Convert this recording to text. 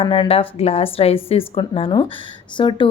1.5 glass rice తీసుకుంటున్నాను. So 2